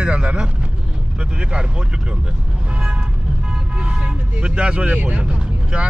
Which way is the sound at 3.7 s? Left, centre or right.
Right.